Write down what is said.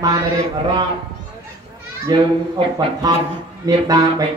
បានរៀបរាប់ យើងឧបត្ថម្ភមាតាបិ